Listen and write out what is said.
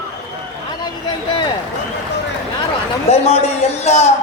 ದಯಮಾಡಿ ಎಲ್ಲ.